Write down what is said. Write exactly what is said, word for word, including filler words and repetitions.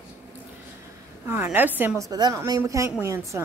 All right, no symbols, but that don't mean we can't win some.